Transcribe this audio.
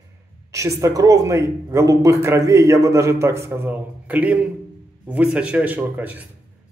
Чистокровный, голубых кровей, я бы даже так сказал. Клин высочайшего качества.